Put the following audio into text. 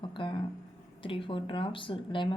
ఒక 3-4 drops lemon.